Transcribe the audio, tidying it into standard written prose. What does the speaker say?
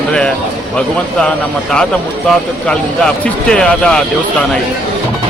ಅಂದರೆ ಭಗವಂತ ನಮ್ಮ ತಾತ ಮುತ್ತಾತ ಕಾಲದಿಂದ ಪ್ರತಿಷ್ಠೆಯಾದ ದೇವಸ್ಥಾನ ಇದು.